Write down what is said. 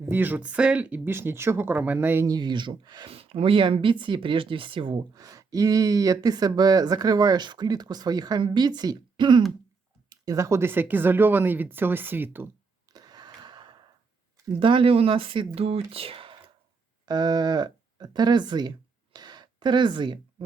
Вижу цель і більш нічого кроме неї не вижу. Мої амбіції прежде всего. І ти себе закриваєш в клітку своїх амбіцій і знаходишся як ізольований від цього світу. Далі у нас ідуть Терези. Терези.